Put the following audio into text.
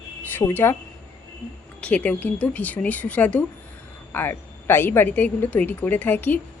সোজা, খেতেও কিন্তু ভীষণই সুস্বাদু। আর প্রায়ই বাড়িতে এগুলো তৈরি করে থাকি।